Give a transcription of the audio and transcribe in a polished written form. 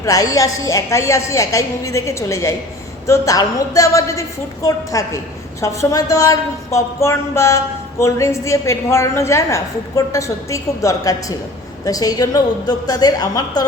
প্রায়ই আসি, একাই আসি, একাই মুভি দেখে চলে যাই। তো তার মধ্যে আবার যদি ফুড কোর্ট থাকে, সবসময় তো আর পপকর্ন বা কোল্ড ড্রিঙ্কস দিয়ে পেট ভরানো যায় না, ফুড কোর্টটা সত্যিই খুব দরকার ছিল। তা সেই জন্য উদ্যোক্তাদের আমার তরফ।